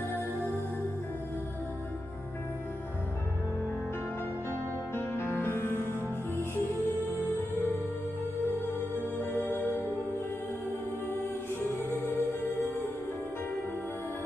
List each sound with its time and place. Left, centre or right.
4.9 s music: left
7.1 s music: left
9.2 s music: left
11.9 s music: left